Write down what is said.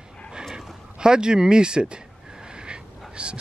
How'd you miss it?